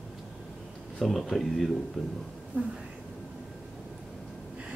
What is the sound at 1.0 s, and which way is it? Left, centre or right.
Speech, centre.